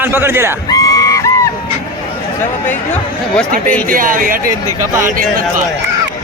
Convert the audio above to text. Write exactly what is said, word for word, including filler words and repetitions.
પકડ જરા. વસ્તી આવી અટેન્ડ કપા.